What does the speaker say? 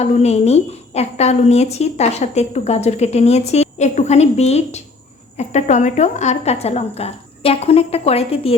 আলু নেইনি, একটা আলু নিয়েছি, তার সাথে একটু গাজর কেটে নিয়েছি, একটুখানি বিট, একটা টমেটো আর কাঁচা লঙ্কা। এখন একটা কড়াইতে দিয়ে